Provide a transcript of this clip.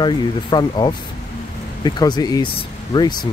Show you the front of, because it is recent.